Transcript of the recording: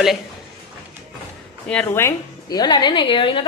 Mira Rubén. Y hola, nene, que hoy no te